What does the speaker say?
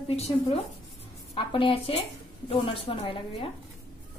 पीठ शिंपडून आपण याचे डोनट्स बनवायला घेऊया.